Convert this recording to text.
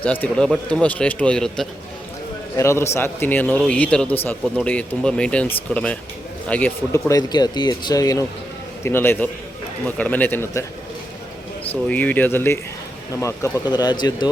ಜಾಸ್ತಿ ಕೊಡೋಲ್ಲ, ಬಟ್ ತುಂಬ ಶ್ರೇಷ್ಠವಾಗಿರುತ್ತೆ. ಯಾರಾದರೂ ಸಾಕ್ತೀನಿ ಅನ್ನೋರು ಈ ಥರದ್ದು ಸಾಕ್ಬೋದು ನೋಡಿ. ತುಂಬ ಮೇಂಟೆನೆನ್ಸ್ ಕಡಿಮೆ. ಹಾಗೆ ಫುಡ್ ಕೂಡ ಇದಕ್ಕೆ ಅತಿ ಹೆಚ್ಚಾಗಿ ಏನು ತಿನ್ನಲ್ಲ ಇದು, ತುಂಬ ಕಡಿಮೆನೇ ತಿನ್ನುತ್ತೆ. ಸೊ ಈ ವಿಡಿಯೋದಲ್ಲಿ ನಮ್ಮ ಅಕ್ಕಪಕ್ಕದ ರಾಜ್ಯದ್ದು.